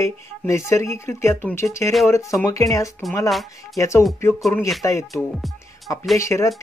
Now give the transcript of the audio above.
नैसर्गिकरित्या तुमच्या चेहऱ्यावर चमक येण्यास तुम्हाला याचा उपयोग करून घेता येतो. आपल्या शरीरातील.